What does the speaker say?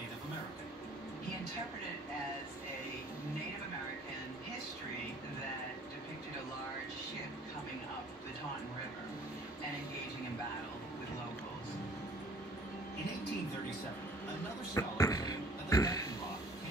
Native American. He interpreted it as a Native American history that depicted a large ship coming up the Taunton River and engaging in battle with locals. In 1837, another scholar claimed that the Dighton Rock